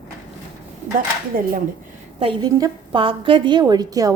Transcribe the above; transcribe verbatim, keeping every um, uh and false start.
ഇതാ ഇതെല്ലാം കൂടി ദാ ഇതിന്റെ പകുതിയെ ഒഴിക്കാവൂ.